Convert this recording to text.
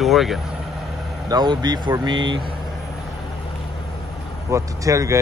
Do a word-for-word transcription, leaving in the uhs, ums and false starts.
Oregon. That will be for me what to tell you guys.